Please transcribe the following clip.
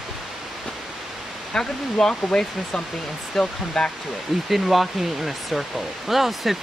How could we walk away from something and still come back to it? We've been walking in a circle. Well, that was 50.